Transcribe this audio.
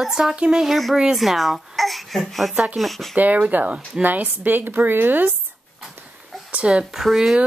Let's document your bruise now. Let's document. There we go. Nice big bruise to prove.